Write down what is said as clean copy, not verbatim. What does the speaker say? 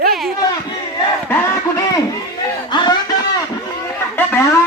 ভেড়া কুটি। আর ভেড়া।